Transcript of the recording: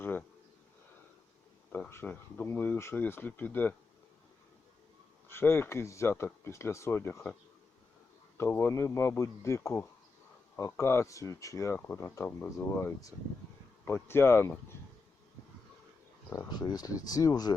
Вже. Так що думаю, що якщо піде ще якийсь взяток після соняха, то вони, мабуть, дику акацію, чи як вона там називається, потягнуть. Так що якщо ці вже.